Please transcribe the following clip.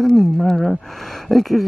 Het niet, maar ik